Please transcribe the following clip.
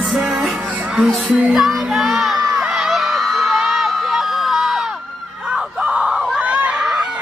在一起。